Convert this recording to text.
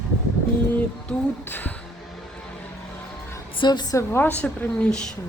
І тут це все ваше приміщення.